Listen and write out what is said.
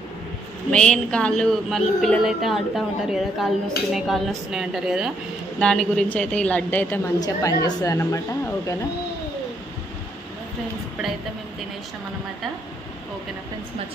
Main కాళ్ళు, మళ్ళీ పిల్లలు అయితే ఆడుతూ ఉంటారు కదా, కాళ్ళు నొస్తున్నాయి కాళ్ళు నొస్తున్నాయి అంటారు కదా, దాని గురించి అయితే ఈ లడ్డు అయితే మంచిగా పనిచేస్తుంది అన్నమాట. ఓకేనా ఫ్రెండ్స్, ఇప్పుడైతే మేము తినేసినాం అనమాట. ఓకేనా ఫ్రెండ్స్.